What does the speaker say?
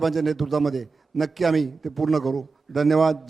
नेतृत्वामध्ये नक्की आम्ही ते पूर्ण करू. धन्यवाद.